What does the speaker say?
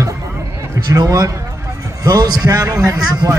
But you know what? Those cattle had to supply.